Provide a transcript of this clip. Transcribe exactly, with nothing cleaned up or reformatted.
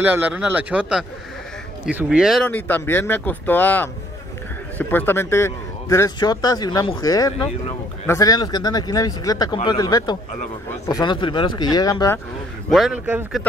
Le hablaron a la chota y subieron y también me acostó a supuestamente tres chotas y una mujer, ¿no? Sí, una mujer. ¿No serían los que andan aquí en la bicicleta, compas del Beto? A lo mejor Pues son los primeros que llegan, ¿verdad? Bueno, el caso es que